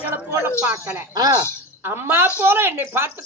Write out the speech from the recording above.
போல பார்க்கல, அம்மா போல என்னை பார்த்து.